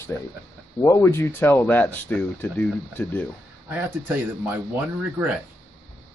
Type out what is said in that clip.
Estate. What would you tell that Stu to do? I have to tell you that my one regret